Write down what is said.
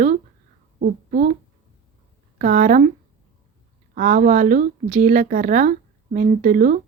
ఉప్పు, కారం, ఆవాలు, జీలకర్ర, మెంతులు.